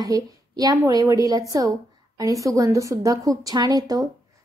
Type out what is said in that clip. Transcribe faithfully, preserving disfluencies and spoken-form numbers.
आहे. यामुळे वडीला चव आणि सुगंधसुद्धा खूप छान येतो.